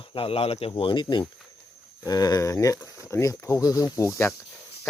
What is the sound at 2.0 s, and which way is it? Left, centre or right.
Speech, left.